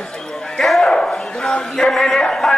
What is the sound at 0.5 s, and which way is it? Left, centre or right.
Dog, centre.